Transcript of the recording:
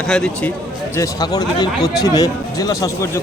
দেখা দিচ্ছি যে সাগরদিঘির পশ্চিমে জেলা শাসকের যে